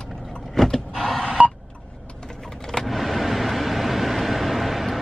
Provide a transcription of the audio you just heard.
(no speech)